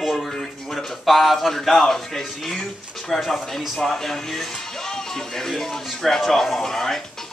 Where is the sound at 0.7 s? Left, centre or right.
Centre.